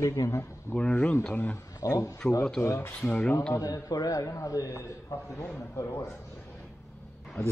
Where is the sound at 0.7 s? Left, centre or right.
Left.